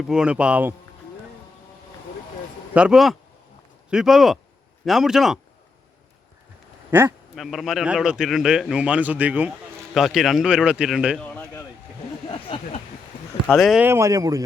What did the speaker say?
പോവാണ് പാവം. സർപ്പോ സ്വീപ്പാവോ? ഞാൻ പിടിച്ചണോ? മെമ്പർമാർ രണ്ടും അവിടെ എത്തിയിട്ടുണ്ട്. നുമാനും സുദ്ദീഖും കാക്കി രണ്ടുപേരും ഇവിടെ എത്തിയിട്ടുണ്ട്. അതേമാതിരി ഞാൻ പിടിഞ്ഞു.